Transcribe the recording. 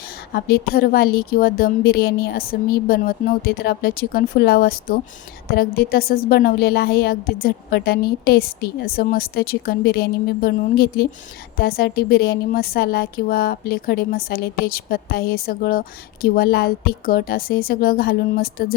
आपली थरवाली किंवा दम बिर्याणी असं मी बनवत नव्हते, तर आपलं चिकन पुलाव असतो, तर अगदी तसंच बनवलेलं आहे. अगदी झटपट आणि टेस्टी असं मस्त चिकन बिर्याणी मी बनवून घेतली. त्यासाठी बिर्याणी मसाला किंवा आपले खडे मसाले, तेजपत्ता हे सगळं किंवा लाल तिखट असे सगळं घालून मस्त.